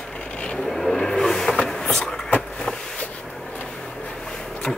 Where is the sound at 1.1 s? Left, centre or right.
Centre.